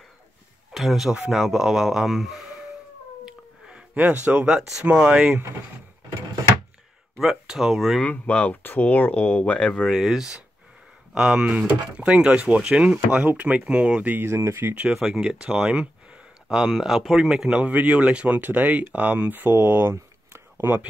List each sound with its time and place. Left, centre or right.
0.7 s speech: centre
3.3 s cat: centre
4.0 s speech: right
4.6 s speech: centre
4.8 s speech: centre
7.2 s speech: centre
8.0 s speech: centre
9.8 s speech: centre; by 13.6 s right
13.7 s speech: centre
14.2 s speech: right
14.9 s speech: centre
16.5 s speech: centre; by 19.9 s right
19.9 s a sound: right